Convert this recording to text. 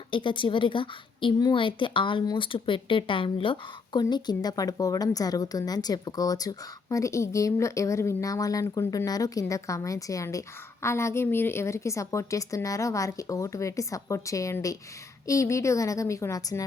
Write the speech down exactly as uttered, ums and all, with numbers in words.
ఇక చివరిగా ఇమ్ము అయితే ఆల్మోస్ట్ పెట్టే టైంలో కొన్ని కింద పడిపోవడం జరుగుతుందని చెప్పుకోవచ్చు. మరి ఈ గేమ్లో ఎవరు విన్ అవ్వాలనుకుంటున్నారో కింద కామెంట్ చేయండి. అలాగే మీరు ఎవరికి సపోర్ట్ చేస్తున్నారో వారికి ఓటు పెట్టి సపోర్ట్ చేయండి. ఈ వీడియో కనుక మీకు నచ్చిన.